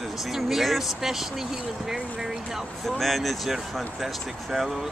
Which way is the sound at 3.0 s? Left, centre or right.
Centre.